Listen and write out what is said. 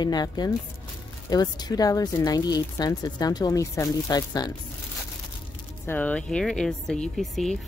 Napkins. It was $2.98. It's down to only 75 cents. So here is the UPC.